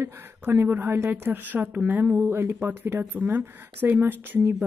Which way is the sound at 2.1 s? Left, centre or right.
Right.